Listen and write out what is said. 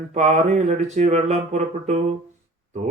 പാറയിലടിച്ച് വെള്ളം പുറപ്പെട്ടു.